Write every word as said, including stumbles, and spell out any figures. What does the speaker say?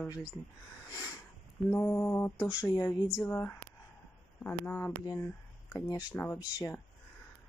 В жизни. Но то, что я видела, она, блин, конечно, вообще.